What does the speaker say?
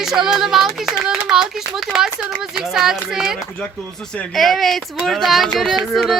Alkış alalım, alkış alalım, alkış motivasyonumuz yükselsin. Azerbaycan'a kucak dolusu sevgiler. Evet, buradan görüyorsunuz.